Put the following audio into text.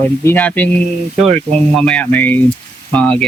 Hindi natin sure kung mamaya may mga